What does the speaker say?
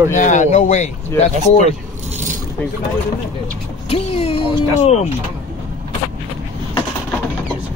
Nah, no way. Yeah, that's 40. Damn.